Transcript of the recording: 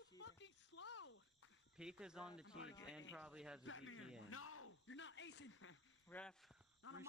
Fucking slow. Pika's on the cheats and probably has a VPN. No, you're not acing. Ref. Not on.